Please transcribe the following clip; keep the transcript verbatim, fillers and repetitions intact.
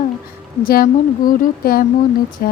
যেমন গুরু তেমন।